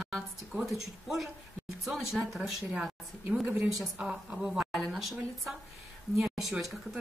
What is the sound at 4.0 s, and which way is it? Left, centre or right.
Speech, right.